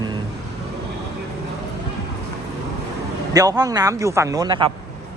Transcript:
เดี๋ยวห้องน้ำอยู่ฝั่งนู้นนะครับ